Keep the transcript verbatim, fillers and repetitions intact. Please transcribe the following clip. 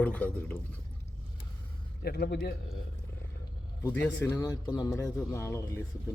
ഉட்காந்துக்கிட்டு இருந்தோம். ചേട്ടന്റെ പുതിയ പുതിയ സിനിമ ഇപ്പം നമ്മുടെ ഇത് നാളെ റിലീസ്.